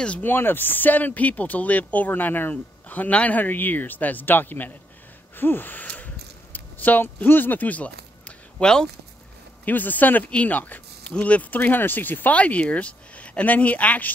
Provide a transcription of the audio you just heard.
Is one of 7 people to live over 900 years that's documented. Whew. So, who is Methuselah? Well, he was the son of Enoch, who lived 365 years, and then he